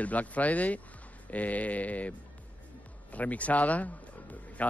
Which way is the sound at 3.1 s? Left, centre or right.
Left.